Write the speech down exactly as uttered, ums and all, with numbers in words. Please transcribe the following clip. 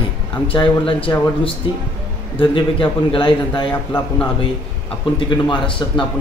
आमच्या आईवडिलांची आवड नुसती धंदेपैकी आपण गळाई धंदा आहे आपला, आपण आलो आहे, आपण तिकडनं महाराष्ट्रातनं आपण.